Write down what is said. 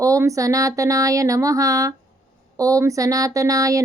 ॐ सनातनाय नमः. ॐ सनातनाय.